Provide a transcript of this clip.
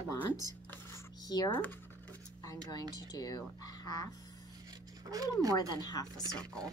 Want. Here, I'm going to do half, a little more than half a circle.